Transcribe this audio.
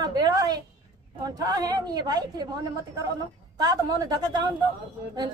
बेड़ा है। और ठा है नहीं है भाई, थे मोने मत करो नो। का तो मोने धक्का जाउन दो।